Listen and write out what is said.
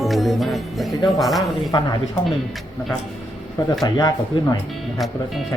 โอ้โหเร็วมากแต่ด้านขวาล่างมันจะมีฟันหายไปช่องหนึ่งนะครับ ก็จะใส่ยากกว่าเพื่อนหน่อยนะครับ ก็เลยต้องใช้